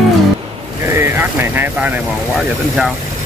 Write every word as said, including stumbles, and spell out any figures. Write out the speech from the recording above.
Cái ác này hai tay này mòn quá giờ tính sao?